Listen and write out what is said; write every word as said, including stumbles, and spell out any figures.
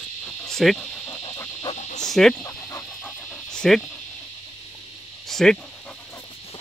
Sit. Sit. Sit. Sit.